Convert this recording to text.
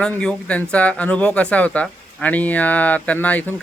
जाणून घेऊ की त्यांचा अनुभव कसा होता आणि त्यांना इथून.